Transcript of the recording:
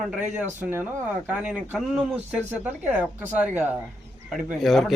Try చేస్తున్నాను, కానీ నేను కన్ను మూసి తెరిచేతలకే ఒక్కసారిగా పడిపోయింది.